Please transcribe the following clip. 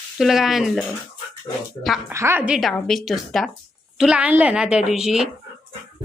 तुला काय आणलं? हा हा दे डाव तुसता. तुला आणलं ना त्या दिवशी.